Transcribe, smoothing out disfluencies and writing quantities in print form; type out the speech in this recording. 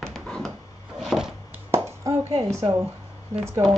Okay, so let's go